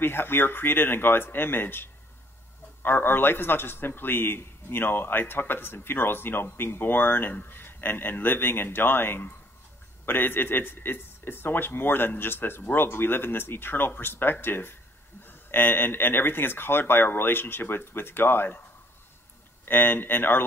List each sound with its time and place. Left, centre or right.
0.0 s a man's voice: left
19.6 s a man's voice: left